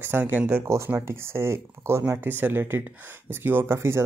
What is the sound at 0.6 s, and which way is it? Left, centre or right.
Speech, right.